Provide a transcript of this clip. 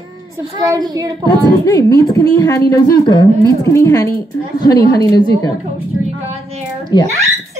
Subscribe to PewDiePie. That's his name. Mitsukuni Hani Nozuka. Mitsukuni Hani Honey Honey Nozuka. Roller coaster you got there. Yeah.